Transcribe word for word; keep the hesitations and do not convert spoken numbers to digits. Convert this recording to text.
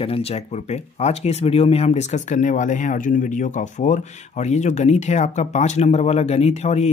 Channel जैकपुर पे। आज के इस वीडियो में हम डिस्कस करने वाले हैं अर्जुन वीडियो का फोर, और ये जो गणित है आपका पाँच नंबर वाला गणित है और ये।